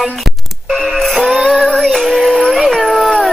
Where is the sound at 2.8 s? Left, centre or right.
Left.